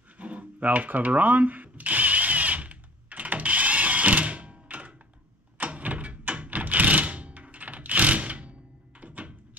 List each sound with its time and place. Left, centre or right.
0.2 s rub: right
5.6 s a sound: right
9.0 s door: right